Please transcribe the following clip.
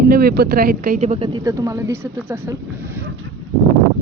नवे पत्र आहेत का इथे बघा, तिथं तुम्हाला दिसतच असेल.